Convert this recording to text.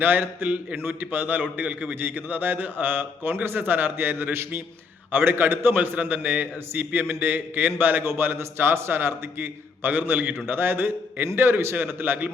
10,814 വോട്ടുകൾക്ക് വിജയിക്കുന്നത്. അതായത് കോൺഗ്രസ് സ്ഥാനാർത്ഥിയായിരുന്ന രശ്മി അവിടെ കടുത്ത മത്സരം തന്നെ CPM-ന്റെ KN Balagopal എന്ന സ്റ്റാർ സ്ഥാനാർത്ഥിക്ക് പകർന്നു നൽകിയിട്ടുണ്ട്. അതായത് എന്റെ ഒരു വിശകലനത്തിൽ അഖിൽ